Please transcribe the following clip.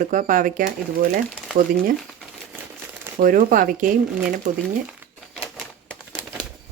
പാവയ്ക്ക ഇതുപോലെ പൊതിഞ്ഞ് ഓരോ പാവയ്ക്കയും ഇങ്ങനെ പൊതിഞ്ഞ്.